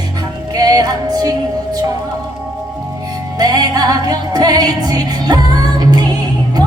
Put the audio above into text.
함께한 친구처럼 내가 곁에 있지. 난 네.